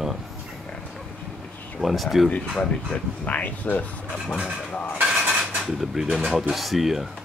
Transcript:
One still. This one is the nicest among the lot. So the breeder know how to see.